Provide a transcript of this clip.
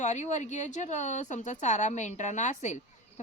ज्वारीवर्गीय जर समजा चारा मेंढरांना असेल. तर.